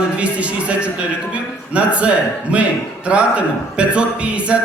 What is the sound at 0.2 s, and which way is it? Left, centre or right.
Speech, centre.